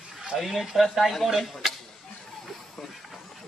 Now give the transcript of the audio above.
ហើយនេះប្រើស្តាយកូនទេ។